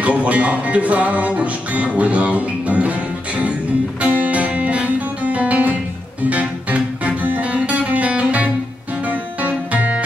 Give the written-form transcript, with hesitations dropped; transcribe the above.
Governor devours God without making.